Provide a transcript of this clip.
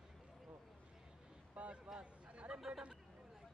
बस बस, अरे मैडम।